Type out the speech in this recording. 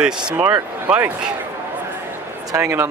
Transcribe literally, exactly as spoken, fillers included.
A smart bike. It's hanging on.